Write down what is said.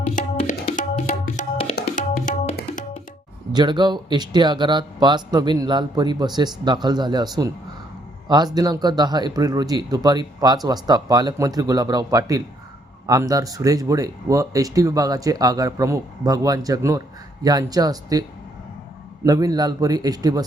Jalgaon ST आगारात पाच नवीन Lalpari buses दाखल झाल्या असून आज दिनांक 10 एप्रिल रोजी दुपारी 5 वाजता पालकमंत्री गुलाबराव पाटील, आमदार सुरेश भोळे व ST विभागाचे आगार प्रमुख भगवान जगनोर यांच्या हस्ते नवीन लालपरी ST bus.